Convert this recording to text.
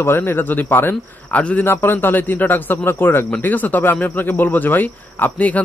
পারেন, এটা যদি পারেন। আর যদি না পারেন তাহলে এই তিনটা টাস্ক আপনারা করে রাখবেন, ঠিক আছে। তবে আমি আপনাকে বলবো যে ভাই আপনি এখান